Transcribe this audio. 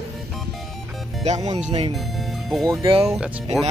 That one's named Borgo. That's Borgo.